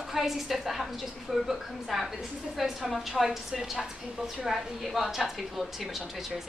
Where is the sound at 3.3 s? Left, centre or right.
Centre.